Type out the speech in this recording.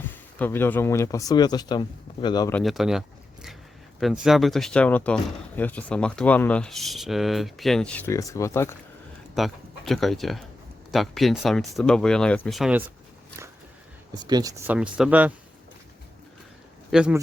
Powiedział, że mu nie pasuje coś tam. Mówię, dobra, nie to nie. Więc jakby ktoś chciał, no to jeszcze są aktualne. 5 tu jest chyba, tak? Tak, czekajcie. Tak, 5 samic TB, bo jedna jest mieszaniec. Jest 5 samic TB. Jest.